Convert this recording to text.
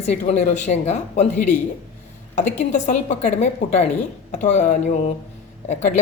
ಇಟ್ಕೊಂಡಿರೋ ಶೇಂಗಾ ಒಂದು ಹಿಡಿ, ಅದಕ್ಕಿಂತ ಸ್ವಲ್ಪ ಕಡಿಮೆ ಪುಟಾಣಿ ಅಥವಾ ನೀವು ಕಡಲೆ.